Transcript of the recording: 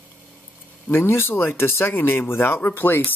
Then you select the second name without replacing.